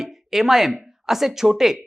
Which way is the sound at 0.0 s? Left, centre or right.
Centre.